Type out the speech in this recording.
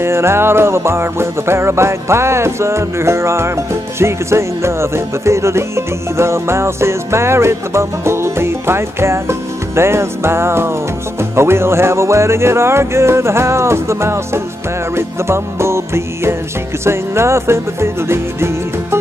Out of a barn with a pair of bagpipes under her arm. She could sing nothing but fiddle-dee-dee. The mouse is married, the bumblebee, pipe cat, dance mouse. We'll have a wedding at our good house. The mouse is married, the bumblebee, and she could sing nothing but fiddle-dee-dee.